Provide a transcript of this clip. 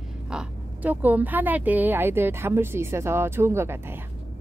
조금 파날 때 아이들 담을 수 있어서 좋은 것 같아요.